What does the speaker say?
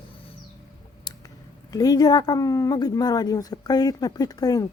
એટલે એ જરાક આમ મગજ મારવા જેવું છે, કઈ રીતના ફિટ કરીને.